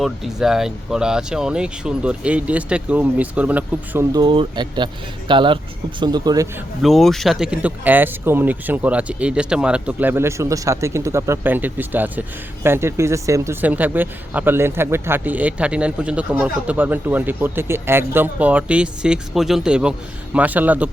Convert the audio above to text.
Design করা আছে, অনেক সুন্দর। এই ড্রেসটা কেউ মিস করবে না। খুব সুন্দর একটা কালার, খুব সুন্দর করে ব্লুর সাথে কিন্তু অ্যাশ কমিউনিকেশন করা আছে। এই ড্রেসটা মারাত্মক লেভেলের সুন্দর। সাথে কিন্তু আপনার প্যান্টের পিসটা আছে। প্যান্টের পিসে same to same থাকবে। আপনার লেন্থ থাকবে 38, 39 পর্যন্ত, কোমর করতে পারবেন 24 থেকে একদম 46 পর্যন্ত। এবং মাশাল্লাহ।